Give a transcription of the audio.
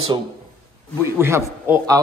So we have all